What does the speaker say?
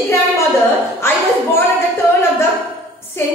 Grandmother, I was born at the turn of the century.